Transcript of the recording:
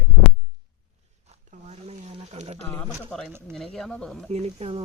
തവാരണ ഞാൻ കണ്ടിട്ടില്ല. ആന്നൊക്കെ പറയുന്നു, ഇങ്ങനെയൊക്കെയാണെന്ന് തോന്നുന്നു. ഇങ്ങനെയൊക്കെയാണോ?